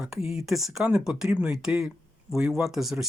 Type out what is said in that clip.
І ТЦК не потрібно йти воювати з Росією.